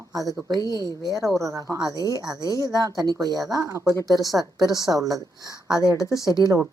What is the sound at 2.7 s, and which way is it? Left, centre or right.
Speech, right.